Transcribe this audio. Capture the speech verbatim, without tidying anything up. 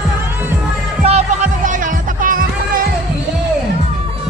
Napakatadaya, natapakan ko na eh.